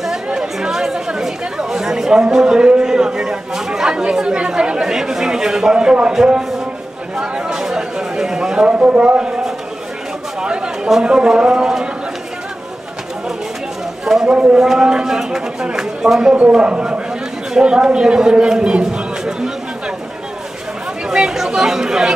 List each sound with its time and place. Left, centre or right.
0.0 s speech: centre
7.2 s a sound: centre
8.6 s speech: right
10.4 s chatter: centre
10.9 s speech: centre
14.1 s a sound: centre
14.6 s a man's voice: centre
21.1 s speech: centre